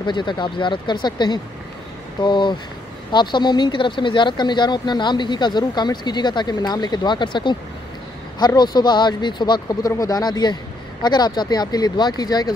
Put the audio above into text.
बजे तक आप ज़ियारत कर सकते हैं। तो आप सब मोमिनीन की तरफ से मैं ज़ियारत करने जा रहा हूँ। अपना नाम लिखिएगा, ज़रूर कमेंट्स कीजिएगा ताकि मैं नाम लेके दुआ कर सकूँ। हर रोज़ सुबह, आज भी सुबह कबूतरों को दाना दिया है। अगर आप चाहते हैं आपके लिए दुआ की जाए।